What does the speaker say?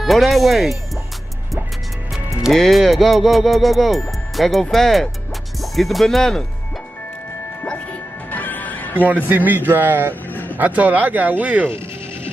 Go that way. Yeah, go, go, go, go, go. Gotta go fast. Get the bananas. Okay. You want to see me drive? I told her I got wheels.